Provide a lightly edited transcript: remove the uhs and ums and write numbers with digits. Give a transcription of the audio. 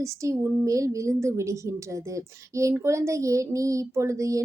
திருஷ்டி உன்மேல் விழுந்து விடுகின்றது. என் குழந்தையே, நீ இப்பொழுது.